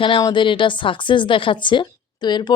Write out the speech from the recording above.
এখানে আমাদের এটা সাকসেস দেখাচ্ছে। তো এরপর।